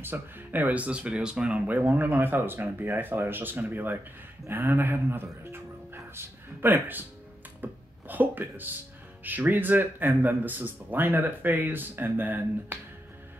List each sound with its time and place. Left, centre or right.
0.0 s speech: right